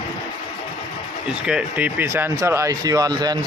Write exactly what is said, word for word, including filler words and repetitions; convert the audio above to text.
इसके T P sensor, I C वाल sensor.